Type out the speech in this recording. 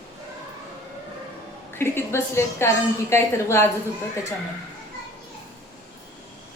खिडकीत बसलेत कारण की काहीतरी वाजत होतं त्याच्यामुळे.